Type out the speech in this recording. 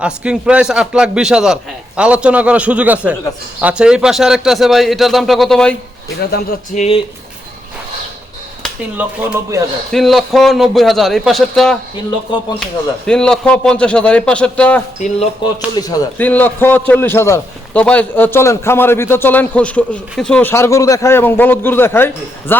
Asking price 8,20,000। হ্যাঁ। আলোচনা করার সুযোগ আছে। সুযোগ আছে। আচ্ছা, এই পাশে আরেকটা আছে ভাই, এটার দামটা কত ভাই? এটার দাম যাচ্ছে 3,90,000। 3,90,000। এই পাশেরটা? 3,50,000। 3,50,000। এই পাশেরটা? 3,40,000। 3,40,000। তো ভাই চলেন খামারের ভিতর চলেন, কিছু ষাঁড় গরু দেখাই এবং বলদ গরু দেখাই।